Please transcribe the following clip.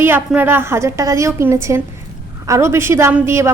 আপনারা 1000 টাকা দিয়েও কিনেছেন, আরও বেশি দাম দিয়ে বা।